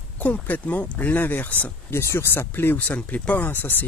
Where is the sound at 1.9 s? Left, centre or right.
Left.